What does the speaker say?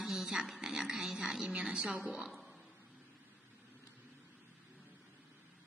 新一下，给大家看一下页面的效果。